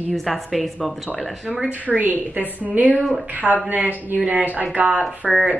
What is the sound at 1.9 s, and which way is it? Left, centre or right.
A woman's voice, right.